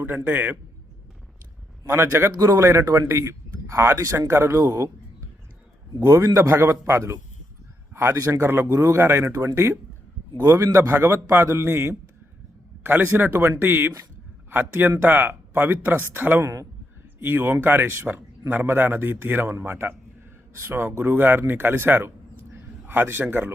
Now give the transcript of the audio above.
ఏమిటంటే మన జగద్గురువులైనటువంటి ఆదిశంకరులు గోవింద భగవత్పాదులు, ఆదిశంకరుల గురువు గారైనటువంటి గోవింద భగవత్పాదుల్ని కలిసినటువంటి అత్యంత పవిత్ర స్థలం ఈ ఓంకారేశ్వర్ నర్మదా నదీ తీరం అన్నమాట. సో గురువుగారిని కలిశారు ఆదిశంకరులు.